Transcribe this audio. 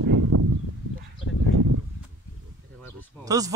To jest.